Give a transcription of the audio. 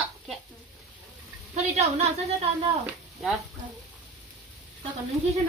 Thôi đi đâu nào, sao cho đâu. Dạ. Tao còn đứng khi.